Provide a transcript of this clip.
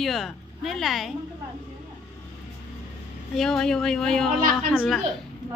नायलाय। आयौ आयौ आयौ आयौ हाला।